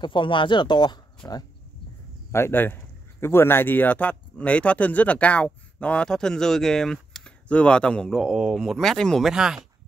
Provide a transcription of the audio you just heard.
Cái form hoa rất là to. Đấy. Đấy, đây. Cái vườn này thì thoát thân rất là cao. Nó thoát thân rơi vào tầm khoảng độ 1 m đến 1,2 m.